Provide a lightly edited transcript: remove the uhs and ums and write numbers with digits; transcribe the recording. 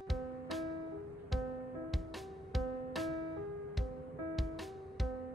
(no speech)